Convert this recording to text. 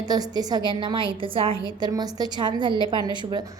असते, सगळ्यांना माहीतच आहे. तर मस्त छान झालेलं आहे पांढरं शुभ्र.